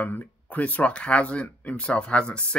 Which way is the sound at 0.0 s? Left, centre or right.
Left.